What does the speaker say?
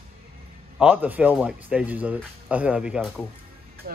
I'll have to film like stages of it. I think that'd be kind of cool.